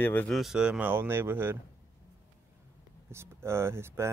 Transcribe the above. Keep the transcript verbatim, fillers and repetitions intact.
Of Azusa in my old neighborhood. Uh, Hispanic.